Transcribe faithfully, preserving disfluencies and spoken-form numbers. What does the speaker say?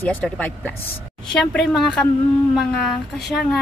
S thirty-five plus. Siyempre mga kam-, mga kasyanga,